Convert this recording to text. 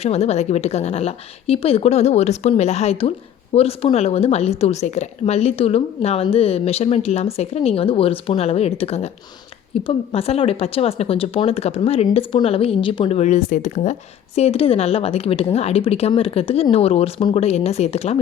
வந்து வதக்கி விட்டுக்கோங்க நல்லா. இப்போ இது கூட வந்து 1 ஸ்பூன் மிளகாய் தூள், 1 ஸ்பூன் அளவு வந்து மல்லித்தூள் சேர்க்குறேன். மல்லித்தூளும் நான் வந்து மெஷர்மெண்ட் இல்லாமல் சேர்க்குறேன். நீங்கள் வந்து 1 ஸ்பூன் அளவு எடுத்துக்கோங்க. இப்போ மசாலாவுடைய பச்சை வாசனை கொஞ்சம் போனதுக்கப்புறமா 2 ஸ்பூன் அளவு இஞ்சி பூண்டு விழுது சேர்த்துக்குங்க. சேர்த்துட்டு இதை நல்லா வதக்கி விட்டுக்கோங்க. அடி பிடிக்காமல் இருக்கிறதுக்கு இன்னும் ஒரு ஸ்பூன் கூட எண்ணெய் சேர்த்துக்கலாம்.